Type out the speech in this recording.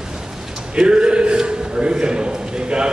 Here it is, our new hymnal. May God